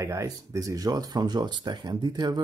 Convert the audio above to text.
Hi guys, this is Zsolt from Zsolt's Tech and Detail.